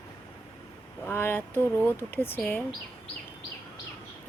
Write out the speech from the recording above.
আর এত রোদ উঠেছে।